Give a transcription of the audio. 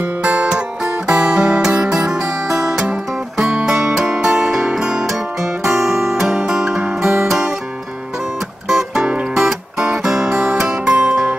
(no speech)